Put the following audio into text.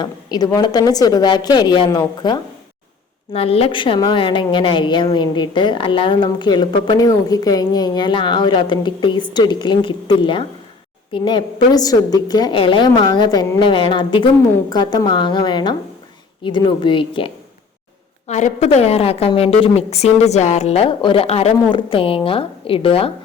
ഇതുപോലെ തന്നെ ചെറുതാക്കി അരിയാൻ നോക്കുക. നല്ല ക്ഷമ വേണം ഇങ്ങനെ അരിയാൻ വേണ്ടിയിട്ട്. അല്ലാതെ നമുക്ക് എളുപ്പപ്പണി നോക്കിക്കഴിഞ്ഞ് കഴിഞ്ഞാൽ ആ ഒരു ഒത്തൻറ്റിക് ടേസ്റ്റ് ഒരിക്കലും കിട്ടില്ല. പിന്നെ എപ്പോഴും ശ്രദ്ധിക്കുക, ഇളയ മാങ്ങ തന്നെ വേണം, അധികം മൂക്കാത്ത മാങ്ങ വേണം ഇതിനുപയോഗിക്കാൻ. അരപ്പ് തയ്യാറാക്കാൻ വേണ്ടി ഒരു മിക്സീന്റെ ജാറിൽ ഒരു അരമുറി തേങ്ങ ഇടുക.